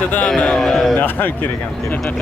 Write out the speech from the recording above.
To them, and no, I'm kidding, I'm kidding.